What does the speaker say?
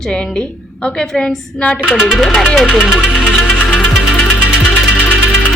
చేయండి. Okay friends, నాటుకోడి ఇగురు రెడీ అయిపోయింది.